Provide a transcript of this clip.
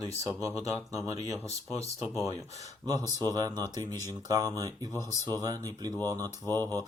Радуйся, благодатна Марія, Господь з тобою, благословенна ти між жінками, і благословений плід лона Твого,